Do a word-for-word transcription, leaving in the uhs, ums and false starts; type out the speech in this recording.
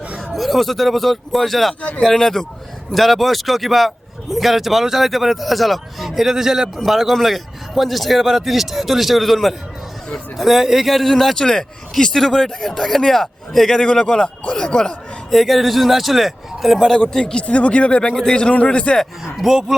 বারো বছর তেরো বছর বয়স যারা গাড়ি না দুক, যারা বয়স্ক কিংবা গাড়ি ভালো চালাইতে পারে তারা চালাক। এটাতে চাইলে ভাড়া কম লাগে, পঞ্চাশ টাকার ভাড়া তিরিশ টাকা চল্লিশ টাকা করে দৌড় মারে। তাহলে এই গাড়ি যদি না চলে, কিস্তির উপরে টাকা টাকা নেওয়া এই গাড়িগুলো করা করা করা এই গাড়িটা যদি না চলে তাহলে ভাড়া করতে কিস্তি দেবো কীভাবে? ব্যাংকের থেকে লোন উঠেছে বউ।